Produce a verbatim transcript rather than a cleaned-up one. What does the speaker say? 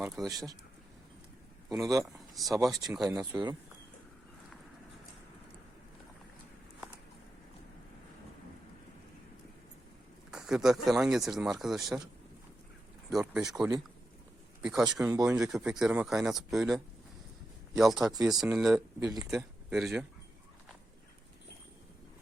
Arkadaşlar. Bunu da sabah için kaynatıyorum. Kıkırdak falan getirdim arkadaşlar. dört beş koli. Birkaç gün boyunca köpeklerime kaynatıp böyle yal takviyesiyle birlikte vereceğim.